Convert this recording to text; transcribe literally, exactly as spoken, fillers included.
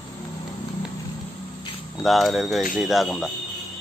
இந்த அதில் இருக்கிற இது இதாகும்டா.